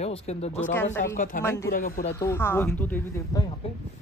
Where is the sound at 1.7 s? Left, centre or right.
Left.